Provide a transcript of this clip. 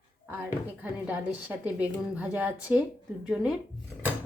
আর এখানে ডালের সাথে বেগুন ভাজা আছে দুজনের।